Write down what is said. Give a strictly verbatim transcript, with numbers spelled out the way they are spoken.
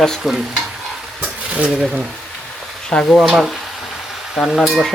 কাজ করি। এই যে দেখুন, শাকও আমার রান্নার বসে।